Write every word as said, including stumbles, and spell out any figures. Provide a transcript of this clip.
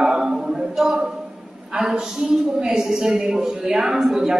Como rector. A los cinco meses el negocio de Amway ya.